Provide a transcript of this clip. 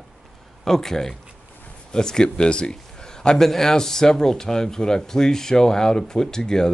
Okay, let's get busy. I've been asked several times, would I please show how to put together